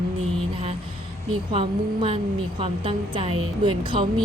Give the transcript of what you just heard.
นี้นะคะ มีความมุ่งมั่น มีความตั้งใจ เหมือนเขามี